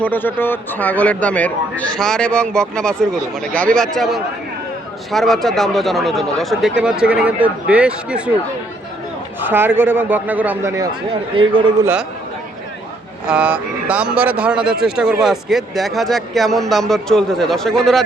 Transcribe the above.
ছোট ছোট ছাগলের দামের ষাঁড় এবং বকনা বাছুর গরু, মানে গাভী বাচ্চা এবং ষাঁড় বাচ্চার দাম দর জানানোর জন্য। দর্শক দেখতে পাচ্ছি এখানে কিন্তু বেশ কিছু ষাঁড় গরু এবং বকনা গরু আমদানি আছে। আর এই গরুগুলা দাম দরের ধারণা দেওয়ার চেষ্টা করবো আজকে, দেখা যাক কেমন দাম দর চলতেছে। দর্শক বন্ধুরা।